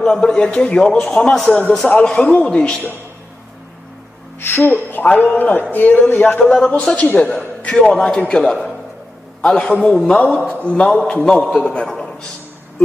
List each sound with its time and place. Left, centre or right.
0.0 s a man's voice: centre
1.9 s a man's voice: left
4.4 s a man's voice: left
4.7 s a man's voice: left